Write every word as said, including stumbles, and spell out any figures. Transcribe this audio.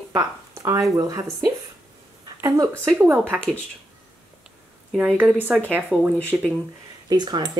But I will have a sniff. And look, super well packaged. You know, you've got to be so careful when you're shipping these kind of things.